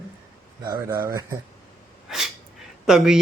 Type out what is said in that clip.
ဒါပဲဒါပဲ။ တောင်က